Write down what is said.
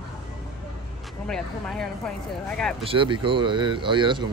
I'm gonna have to put my hair in a ponytail. I got. It should be cool though. Oh yeah, that's gonna be.